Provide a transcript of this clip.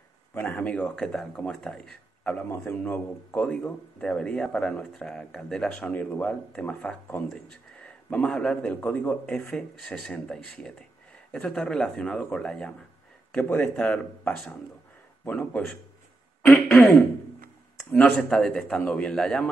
Buenas amigos, ¿qué tal? ¿Cómo estáis? Hablamos de un nuevo código de avería para nuestra caldera Saunier Duval Thermafast Condens. Vamos a hablar del código F67. Esto está relacionado con la llama. ¿Qué puede estar pasando? Bueno, pues no se está detectando bien la llama.